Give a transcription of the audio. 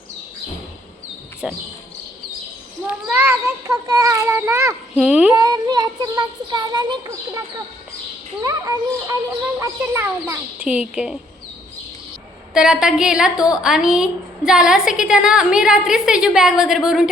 चल. मम्मा, अगर खोकला आला ना, तर मी असं मच्छी करणार आणि खोकला करणार आणि मग असं लावणार. ठीक आहे. तर आता गेला तो आणि झालं असं की त्यांना मी रात्रीच त्याची बॅग वगैरे भरून.